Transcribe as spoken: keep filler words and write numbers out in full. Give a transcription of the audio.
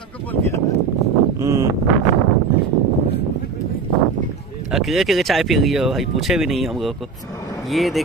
हम्म अकेले अकेले चाय पी रही हो भाई, पूछे भी नहीं हम लोगों को। ये देख।